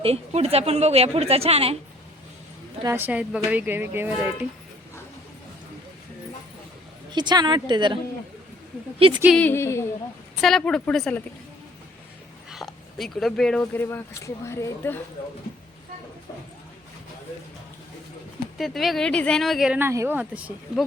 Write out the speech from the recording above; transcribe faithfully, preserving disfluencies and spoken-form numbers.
ते पुढचा पण बघूया, पुढचा छान आहे. तर अशा आहेत बघा वेगळे वेगळे व्हरायटी. ही छान वाटते जरा, हीच की ही, ही, ही. चला पुढं पुढे चला तिकडे. इकडं बेड वगैरे बघा कसले भारी आहेत. ते वेगळी डिझाईन वगैरे नाही हो तशी. बघ.